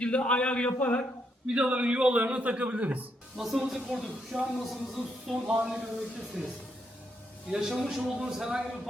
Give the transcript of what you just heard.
Şekilde ayar yaparak vidaların yuvalarına takabiliriz. Masamızı kurduk. Şu an masamızın son halini görmektesiniz. Yaşamış olduğunuz herhangi bir